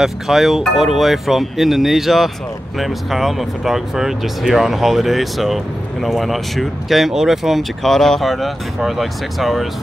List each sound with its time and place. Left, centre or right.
0.0 s speech: centre
7.8 s speech: centre